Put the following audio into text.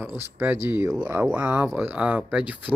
Os pés de pé de fruta.